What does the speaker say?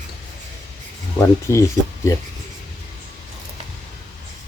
วันที่ 17